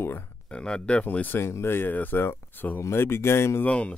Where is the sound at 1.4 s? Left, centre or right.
Left.